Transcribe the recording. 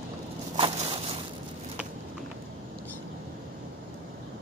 (no speech)